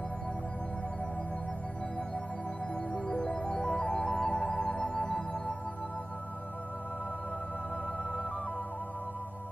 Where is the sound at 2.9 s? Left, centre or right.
Centre.